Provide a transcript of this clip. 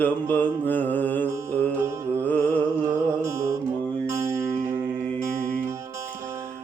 Bana ağlamayın.